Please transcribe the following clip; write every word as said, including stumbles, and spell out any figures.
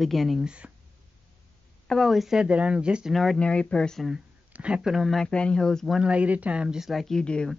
Beginnings. I've always said that I'm just an ordinary person. I put on my pantyhose one leg at a time, just like you do.